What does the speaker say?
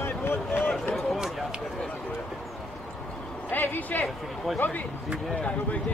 Ej, više! Robi!